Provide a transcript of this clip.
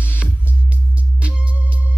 (no speech)